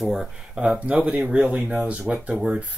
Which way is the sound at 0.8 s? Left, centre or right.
Right.